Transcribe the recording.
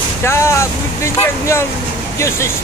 Sa binyag ng Diyos.